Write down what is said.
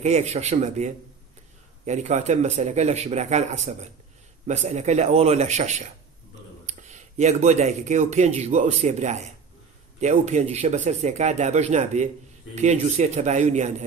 یەک شەشمە بێ، یعنی کەواتە مەسەلەکە لە شبراکان عەسەبن، مەسەلەکە لە ئەوەڵۆ لە شەشە، یەک بۆ دایکەکەی و پێنجیش بۆ ئەو سێ برایە. دێ ئەو پێنجیشە بەسەر سێکا دابەش نابێ، پێنج و سێ تەبایونیان.